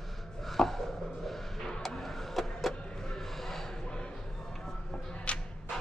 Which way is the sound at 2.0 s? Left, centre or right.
Centre.